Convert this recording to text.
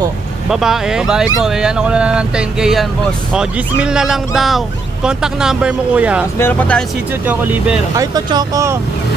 Babae? Babae po, eh, ano ko na lang ng 10K yan, boss. O, 10,000 na lang daw. Contact number mo, kuya. Tapos meron pa tayong Shih Tzu Choco Liver. Ay, ito, Choco.